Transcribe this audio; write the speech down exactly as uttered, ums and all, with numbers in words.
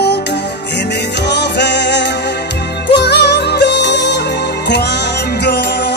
Dimmi dove, quando, quando.